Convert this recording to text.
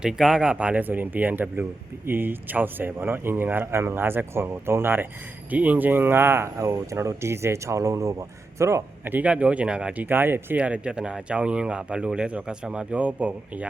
ဒီကားကဘာလဲဆိုရင် BMW E60 ပေါ့နော်။ အင်ဂျင်ကတော့ M59 ကိုသုံးထားတယ်။ဒီအင်ဂျင်ကဟိုကျွန်တော်တို့ diesel 6လုံးတို့ပေါ့။ဆိုတော့အဓိကပြောချင်တာကဒီကားရဲ့ဖြစ်ရတဲ့ပြဿနာအကြောင်းရင်းကဘယ်လိုလဲဆိုတော့ customer ပြောပုံအရ